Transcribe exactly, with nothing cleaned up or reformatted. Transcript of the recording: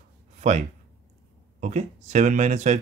five. Okay, seven minus five.